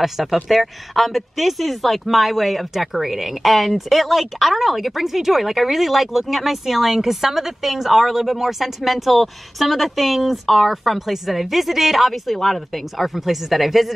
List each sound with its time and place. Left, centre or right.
0.0 s speech: centre